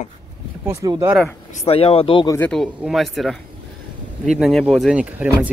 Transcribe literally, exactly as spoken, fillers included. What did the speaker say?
После удара стояла долго где-то у мастера. Видно, не было денег ремонтировать.